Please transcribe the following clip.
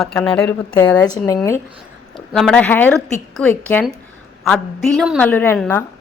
എണ്ണയുടെ ഒരു പ്രത്യേകത വെച്ചിട്ടുണ്ടെങ്കിൽ നമ്മുടെ ഹെയർ തിക്ക് വെക്കാൻ അതിലും നല്ലൊരു എണ്ണ.